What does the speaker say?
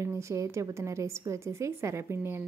నేను షేర్ చేయబోతున్న రెసిపీ వచ్చేసి సరపిండి అండి.